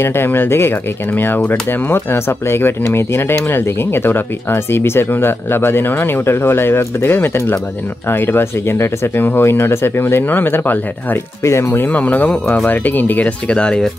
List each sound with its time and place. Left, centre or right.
0.0 s speech: left
11.4 s speech: left
11.8 s speech: left